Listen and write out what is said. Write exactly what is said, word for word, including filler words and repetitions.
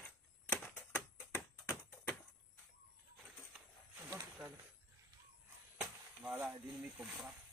Wala, di ni cobra.